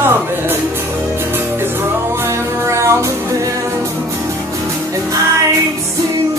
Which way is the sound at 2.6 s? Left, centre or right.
Right.